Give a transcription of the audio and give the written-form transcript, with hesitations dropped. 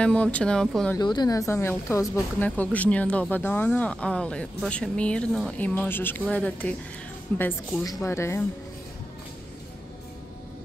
Uopće nema puno ljudi, ne znam je li to zbog nekog žnja doba dana, ali baš je mirno i možeš gledati bez gužvare.